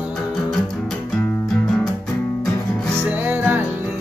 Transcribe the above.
Será.